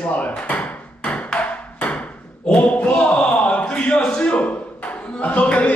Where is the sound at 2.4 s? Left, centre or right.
Left.